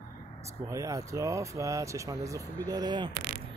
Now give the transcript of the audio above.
از کوه‌های اطراف و چشم انداز خوبی داره.